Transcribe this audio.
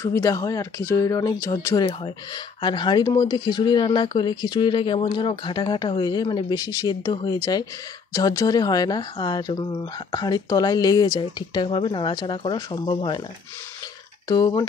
সুবিধা হয় আর খিচুড়িটা অনেক ঝরঝরে হয়। আর হাঁড়ির মধ্যে খিচুড়ি রান্না করলে খিচুড়িটা কেমন যেন ঘাঁটা ঘাঁটা হয়ে যায়, মানে বেশি সেদ্ধ হয়ে যায়, ঝরঝরে হয় না, আর হাঁড়ির তলায় লেগে যায়, ঠিকঠাকভাবে নাড়াচাড়া করা সম্ভব হয় না। তো।